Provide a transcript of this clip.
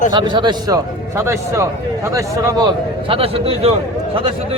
26, 2700, 2700, 2700 double, 2700 দুইজন, 2700।